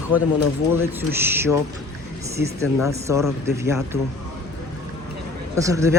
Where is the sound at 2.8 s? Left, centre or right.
Centre.